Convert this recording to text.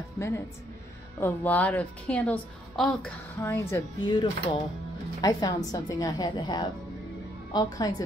Minutes. A lot of candles, all kinds of beautiful. I found something I had to have. All kinds of